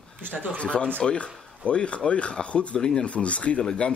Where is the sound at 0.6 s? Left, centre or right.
Left.